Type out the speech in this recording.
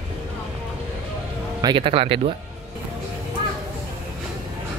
Mari kita ke lantai 2.